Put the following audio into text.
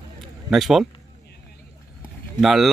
Next பால் நல்லா.